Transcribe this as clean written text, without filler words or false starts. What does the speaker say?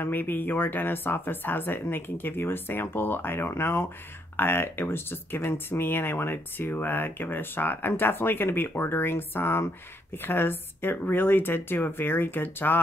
Maybe your dentist's office has it and they can give you a sample. I don't know. It was just given to me and I wanted to give it a shot. I'm definitely going to be ordering some because it really did do a very good job.